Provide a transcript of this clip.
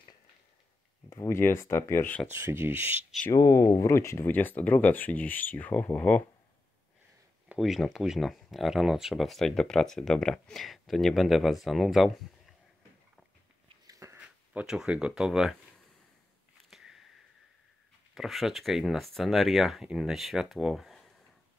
21:30. Wróć, 22:30. Ho, ho, ho. Późno, późno. A rano trzeba wstać do pracy. Dobra, to nie będę Was zanudzał. Poczuchy gotowe. Troszeczkę inna sceneria, inne światło.